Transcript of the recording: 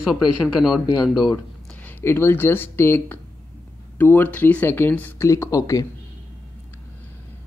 Operation cannot be undone. It will just take 2 or 3 seconds. Click OK.